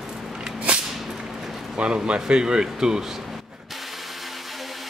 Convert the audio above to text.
One of my favorite tools.